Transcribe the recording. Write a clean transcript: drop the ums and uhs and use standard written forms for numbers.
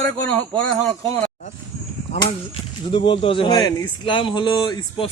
পরে আমরা ক্ষমা। আমার যদি বলতো যে ভাই শোনেন, ইসলাম হলো স্পষ্ট।